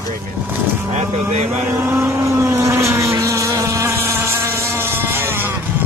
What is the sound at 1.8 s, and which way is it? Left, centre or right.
Motorboat, right.